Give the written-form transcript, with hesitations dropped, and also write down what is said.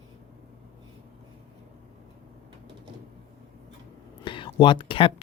What kept